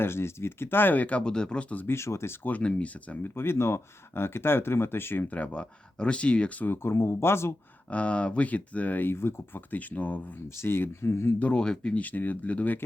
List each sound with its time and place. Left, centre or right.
0.0 s speech: left
1.2 s speech: centre
1.9 s speech: left
2.6 s speech: left
3.2 s speech: left
5.3 s speech: left
6.7 s speech: left
7.9 s speech: left
9.1 s speech: left
9.7 s speech: left
10.6 s speech: left
11.5 s speech: centre
12.0 s speech: left